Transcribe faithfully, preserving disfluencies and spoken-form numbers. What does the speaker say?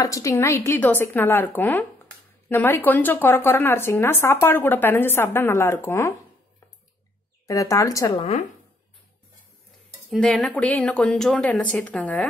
அரைச்சிட்டிங்கன்னா இட்லி தோசைக்கு நல்லா இருக்கும். இந்த மாதிரி கொஞ்சம் கொர கொரன்னு அரைச்சிங்கன்னா சாப்பாடு கூட பிணைஞ்சு சாப்பிட்டா நல்லா இருக்கும். இதை தாளிச்சிடலாம். இந்த எண்ணெய் கூடயே இன்னும் கொஞ்சோண்டு எண்ணெய் சேர்த்துக்கோங்க.